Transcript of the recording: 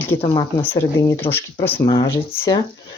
Тільки томат на середині трошки просмажиться.